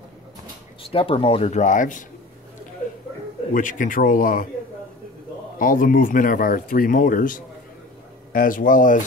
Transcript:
Stepper motor drives, which control all the movement of our three motors, as well as